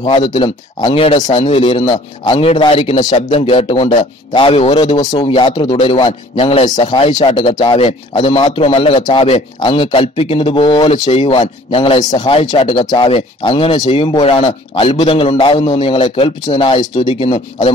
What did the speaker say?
പ്രഭാതത്തിലും അങ്ങയുടെ സന്നിധിയിലിരുന്ന് അങ്ങയുടേതായിരിക്കുന്ന ശബ്ദം കേട്ടുകൊണ്ട് കർത്താവെ ഓരോ ദിവസവും യാത്ര തുടരുവാൻ ഞങ്ങളെ സഹായിച്ചാട്ട് കർത്താവെ. അത് മാത്രമല്ല കർത്താവെ, അങ്ങ് കൽപ്പിക്കുന്നത് പോലെ ചെയ്യുവാൻ ഞങ്ങളെ സഹായിച്ചാട്ട് കർത്താവെ. അങ്ങനെ ചെയ്യുമ്പോഴാണ് അത്ഭുതങ്ങൾ ഉണ്ടാകുന്നതെന്ന് ഞങ്ങളെ കേൾപ്പിച്ചതിനായി സ്തുതിക്കുന്നു. അത്.